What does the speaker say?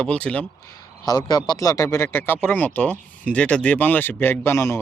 বলছিলাম হালকা পাতলা টাইপের একটা কাপড়ের মতো, যেটা দিয়ে বাংলাদেশে ব্যাগ বানানো।